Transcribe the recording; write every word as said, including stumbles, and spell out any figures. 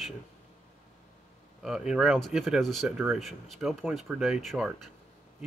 Uh, in rounds if it has a set duration. Spell points per day chart.